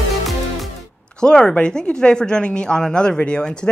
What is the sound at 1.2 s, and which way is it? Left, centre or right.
Speech, centre.